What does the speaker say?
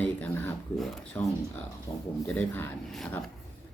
กันนะครับเผื่อช่องของผมจะได้ผ่านนะครับ